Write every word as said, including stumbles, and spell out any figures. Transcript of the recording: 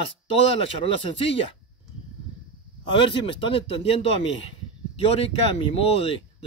Toda la charola sencilla. A ver si me están entendiendo a mi teórica, a mi modo de, de